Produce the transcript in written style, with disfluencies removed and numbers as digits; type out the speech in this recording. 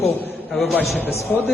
Ви бачите сходи.